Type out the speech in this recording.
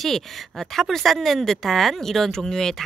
탑을 쌓는 듯한 이런 종류의.